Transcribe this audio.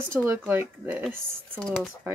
To look like this. It's a little spicy.